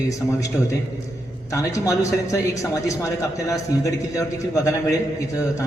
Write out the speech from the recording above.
समाविष्ट होते. तानाजी मालुसरेंचं एक समाधी स्मारक आपल्याला सिंहगड किल्ल्यावर देखील बघायला मिळेल. इथं.